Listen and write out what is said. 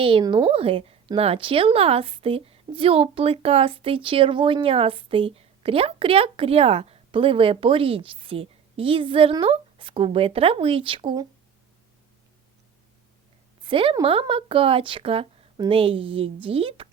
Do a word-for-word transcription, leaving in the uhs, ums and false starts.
Неї ноги, наче ласти, дзьоб пликастий, червонястий, кря-кря-кря, пливе по річці, їсть зерно, скубе травичку. Це мама качка, в неї є дітки.